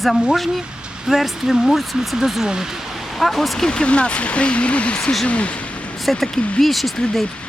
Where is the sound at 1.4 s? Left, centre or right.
Centre.